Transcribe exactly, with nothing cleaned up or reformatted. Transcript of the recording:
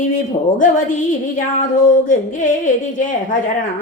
ഭോഗവതീതി ചാധോ ഗംഗേതി ചേഹ.